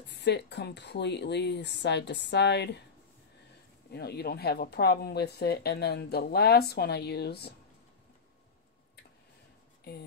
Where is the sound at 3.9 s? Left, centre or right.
Left.